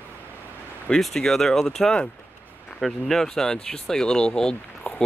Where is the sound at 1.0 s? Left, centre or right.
Centre.